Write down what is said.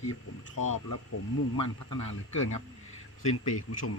ที่ผมชอบและผมมุ่งมั่นพัฒนาเหลือเกินครับ สิ้นปีคุณผู้ชม